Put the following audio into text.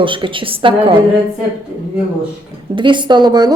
Ложки чи На один стакан? рецепт дві ложки. 2 столової.